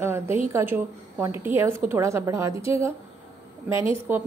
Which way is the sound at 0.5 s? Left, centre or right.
Centre.